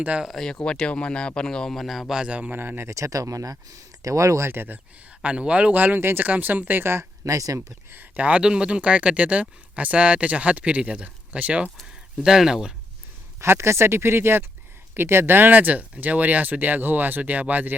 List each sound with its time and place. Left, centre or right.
0.3 s a man's voice: centre
2.2 s speech: right
2.5 s speech: right
2.9 s speech: right
5.2 s speech: centre
6.0 s speech: right
6.2 s speech: right
7.3 s speech: right
8.1 s speech: right
12.2 s speech: centre
13.4 s speech: right